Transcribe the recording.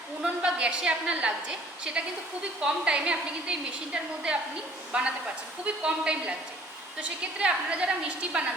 উনুন বা গ্যাসে আপনার লাগছে, সেটা কিন্তু খুবই কম টাইমে আপনি কিন্তু এই মেশিনটার মধ্যে আপনি বানাতে পারছেন, খুবই কম টাইম লাগছে। তো সেক্ষেত্রে আপনারা যারা মিষ্টি বানান।